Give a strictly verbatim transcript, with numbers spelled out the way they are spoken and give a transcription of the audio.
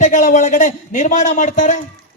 ಒಳಗಡೆ ನಿರ್ಮಾಣ ಮಾಡ್ತಾರೆ.